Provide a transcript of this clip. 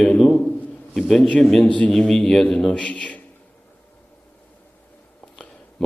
Wielu i będzie między nimi jedność.